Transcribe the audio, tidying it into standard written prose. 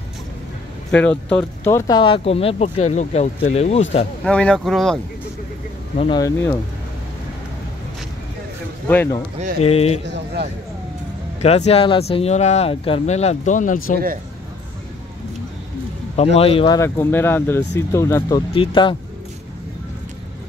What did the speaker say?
Pero torta va a comer porque es lo que a usted le gusta. No vino crudo hoy. No, no ha venido. Bueno, gracias a la señora Carmela Donaldson. Vamos a llevar a comer a Andresito una tortita.